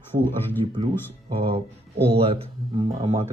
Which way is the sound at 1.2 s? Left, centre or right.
Right.